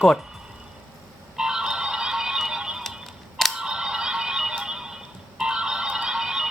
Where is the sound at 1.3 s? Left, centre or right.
Centre.